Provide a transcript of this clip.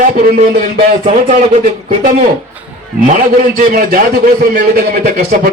దాదాపు 285 సంవత్సరాల కొద్ది క్రితము మన గురించి, మన జాతి కోసం ఏ విధంగా అయితే.